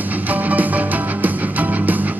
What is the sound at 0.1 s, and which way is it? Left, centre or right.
Music, right.